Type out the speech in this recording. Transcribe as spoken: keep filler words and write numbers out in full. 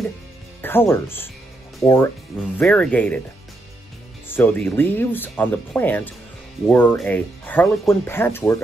Colors or variegated. So the leaves on the plant were a harlequin patchwork.